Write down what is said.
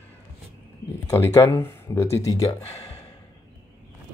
Dikalikan berarti 3.